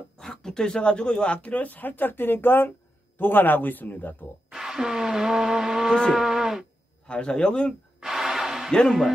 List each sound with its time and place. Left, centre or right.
0.2 s a man's voice: centre; by 4.3 s left
4.5 s vehicle: centre
6.1 s livestock: centre
7.1 s speech: centre
8.0 s a sound: centre